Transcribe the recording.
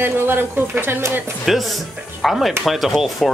Then we'll let them cool for 10 minutes. This, I might plant a whole 4